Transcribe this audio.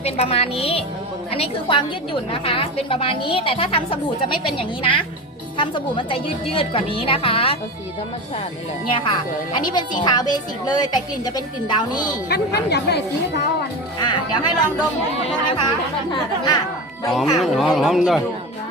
เป็นประมาณนี้ อันนี้คือความยืดหยุ่นนะคะ เป็นประมาณนี้ แต่ถ้าทำสบู่จะไม่เป็นอย่างนี้นะทำสบู่มันจะยืดยืดๆกว่านี้นะคะ เอาสีธรรมชาตินี่แหละ เนี่ยค่ะ อันนี้เป็นสีขาว basic เลย แต่กลิ่นจะเป็นกลิ่นดาวนี่ คันอยากได้สีขาวอัน เดี๋ยวให้ลองดมนะคะอ่ะ หอมหอมหอมด้วย